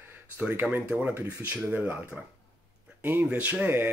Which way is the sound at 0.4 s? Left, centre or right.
Right.